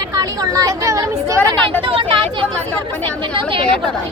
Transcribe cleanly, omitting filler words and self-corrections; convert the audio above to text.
കളി കൊള്ളായിരുന്നു. ഇതുവരെ കണ്ടതിൽ വെച്ച് ഏറ്റവും നല്ല ഒപ്പനയാന്ന് ഞങ്ങൾ കേട്ടതാ.